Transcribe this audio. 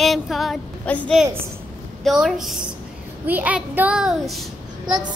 And pod. What's this? Doors? We at doors. Let's.